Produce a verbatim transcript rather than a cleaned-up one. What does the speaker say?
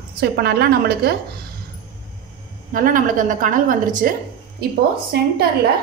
So இப்போ நல்லா நம்மளுக்கு நல்லா நம்மளுக்கு அந்த கனல் வந்துருச்சு. இப்போது சென்டரில்.